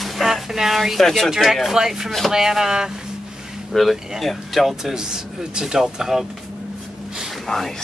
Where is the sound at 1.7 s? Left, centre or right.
Centre.